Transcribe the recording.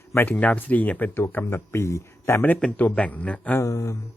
หมายถึงดาวพฤษฎีเนี่ยเป็นตัวกำหนดปี แต่ไม่ได้เป็นตัวแบ่งนะ